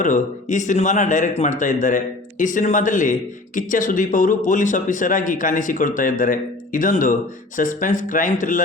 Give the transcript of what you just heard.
ಅವರು ಈ ಸಿನಿಮಾನ ಡೈರೆಕ್ಟ್ ಮಾಡ್ತಾ ಇದ್ದಾರೆ. ಈ ಸಿನಿಮಾದಲ್ಲಿ ಕಿಚ್ಚ ಸುದೀಪ್ ಅವರು ಪೊಲೀಸ್ ಆಫೀಸರ್ ಆಗಿ ಕಾಣಿಸಿಕೊಳ್ತಾ ಇದ್ದಾರೆ. ಇದೊಂದು suspense crime thriller.